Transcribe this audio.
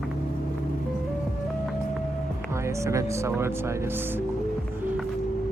हा हे सगळ्यात जवळचा आहे खूप.